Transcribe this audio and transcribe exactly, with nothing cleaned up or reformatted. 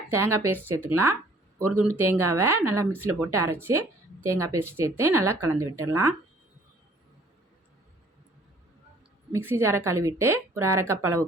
தேங்காய் பேஸ்ட் சேர்த்துக்கலாம். ஒரு துண்டு தேங்காவை நல்லா மிக்சியில் போட்டு அரைச்சி தேங்காய் பேஸ்ட் சேர்த்து நல்லா கலந்து விட்டுடலாம். மிக்சி ஜாரை கழுவிட்டு ஒரு அரை கப் அளவுக்கு.